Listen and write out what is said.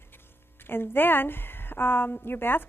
And then your bath